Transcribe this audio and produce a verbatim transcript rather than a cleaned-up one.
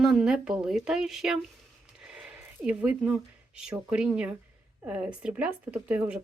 Вона не полита ще, і видно, що коріння сріблясте, тобто його вже